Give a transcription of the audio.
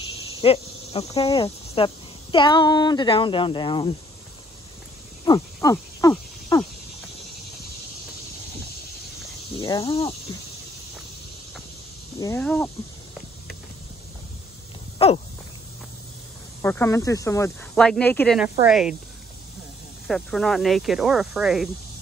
Yeah, okay, step down, down, down, down. Yeah. Yeah. Oh, we're coming through some woods, like Naked and Afraid. Except we're not naked or afraid.